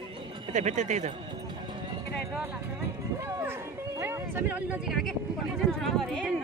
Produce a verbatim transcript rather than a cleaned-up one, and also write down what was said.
यता भित्र त्यही त। समीर अलि नजिक आगे।